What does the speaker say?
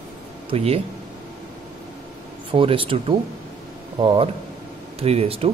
तो ये 4:2 और 3।